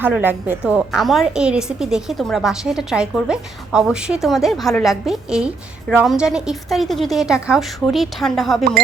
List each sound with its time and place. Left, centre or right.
0.0 s a woman's voice: centre